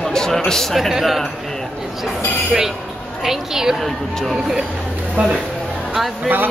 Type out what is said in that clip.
Service and yeah. It's just great. Thank you. Really good job. I've really